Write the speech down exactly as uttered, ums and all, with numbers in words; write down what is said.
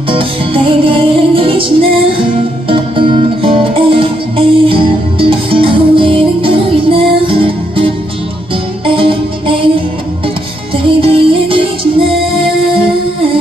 Baby, I need you now. Ay, ay. I'm waiting for you now. Ay, ay. Baby, I need you now.